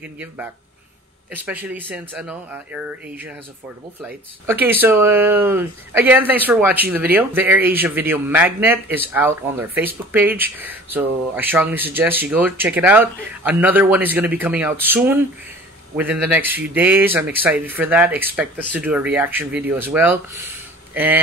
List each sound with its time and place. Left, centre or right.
0.0 s speech: centre
4.5 s speech: centre